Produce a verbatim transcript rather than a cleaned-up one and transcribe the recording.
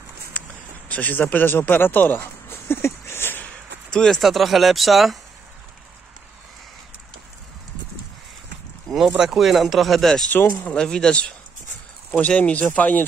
Trzeba się zapytać operatora. Tu jest ta trochę lepsza. No brakuje nam trochę deszczu, ale widać po ziemi, że fajnie.